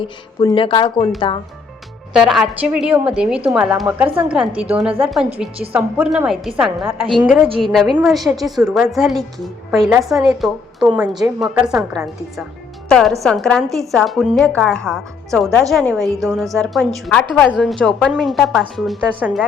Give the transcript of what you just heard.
पुण्यकाळ कोणता? तर आजच्या व्हिडिओमध्ये मी तुम्हाला मकर संक्रांती 2025ची संपूर्ण माहिती सांगणार आहे. इंग्रजी नवीन वर्षाची सुरुवात झाली की पहिला सण येतो तो म्हणजे मकर संक्रांतीचा. तर संक्रांतीचा पुण्यकाळ हा 14 जानेवारी 2025 8 वाजून 54 मिनिटापासून तर संध्याकाळी.